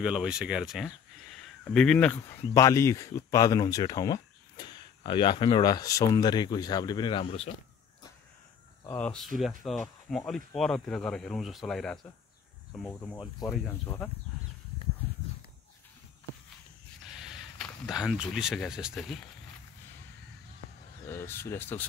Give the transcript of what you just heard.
बेला भइसकेको छ। यहाँ विभिन्न बाली उत्पादन हुन्छ यो ठाउँमा। यो आफैमा एउटा सौन्दर्यको हिसाबले पनि राम्रो छ। सूर्यास्त म अलिक परतिर गएर हेरौँ जस्तो लागिरहेछ। सम्भवतः म अलिक परै जान्छु होला। धान झुलिसकेको छ यस्तरी। सूर्यास्त।